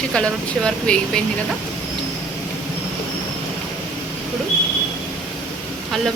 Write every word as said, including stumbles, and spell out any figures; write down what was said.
Colour వచ్చే వరకు వేగిపోయింది కదా. ఇప్పుడు అల్లం.